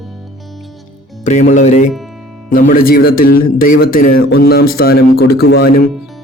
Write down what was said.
പ്രിയമുള്ളവരെ, നമ്മുടെ ജീവിതത്തിൽ ദൈവത്തിന് ഒന്നാം സ്ഥാനം കൊടുക്കുവാനും